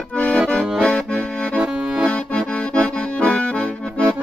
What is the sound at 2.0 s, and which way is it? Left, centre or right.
Accordion, left.